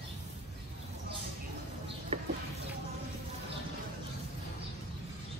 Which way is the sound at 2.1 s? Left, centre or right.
Centre.